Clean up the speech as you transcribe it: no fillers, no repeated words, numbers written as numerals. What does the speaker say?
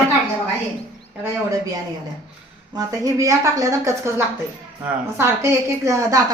काढल्या बघा हे बघा, एवढ्या बिया निघाल्या. मग आता हे बिया टाकल्या तर कचकच लागतंय. मग सारखं एक एक दाता.